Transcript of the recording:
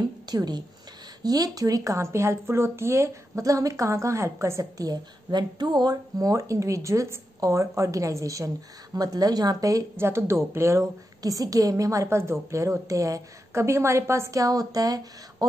Theory. ये theory कहाँ पे हेल्पफुल होती है, मतलब हमें कहाँ कहाँ हेल्प कर सकती है? When two or more individuals or organization, मतलब यहाँ पे या तो दो प्लेयर हो, किसी गेम में हमारे पास दो प्लेयर होते हैं, कभी हमारे पास क्या होता है।